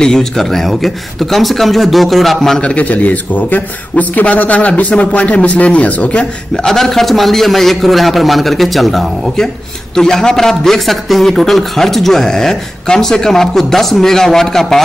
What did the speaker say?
Use कर रहे हैं। ओके, तो कम से कम जो है 2 करोड़ आप मान करके चलिए इसको। ओके, उसके बाद आता है हमारा 20 नंबर पॉइंट है miscellaneous. Okay, other खर्च मान लीजिए मैं 1 करोड़ यहाँ पर मान करके चल रहा हूं। ओके, तो यहाँ पर आप देख सकते हैं ये टोटल खर्च जो है कम से कम आपको 10 मेगावाट का पावर।